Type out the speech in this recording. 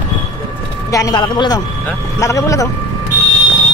জানি, বাবাকে বলে দাও, বাবাকে বলে দাও।